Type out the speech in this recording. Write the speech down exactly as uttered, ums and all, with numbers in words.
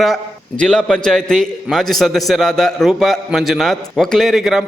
ಜಿಲ್ಲಾ ಪಂಚಾಯಿತಿ ಮಾಜಿ ಸದಸ್ಯರಾದ ರೂಪಾ ಮಂಜುನಾಥ್, ವಕ್ಕಲೇರಿ ಗ್ರಾಮ.